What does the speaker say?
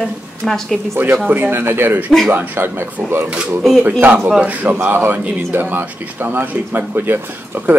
Másképp biztosan. Hogy akkor innen egy erős kívánság megfogalmazódott, hogy támogassa már, ha annyi minden mást is. A másik meg, hogy a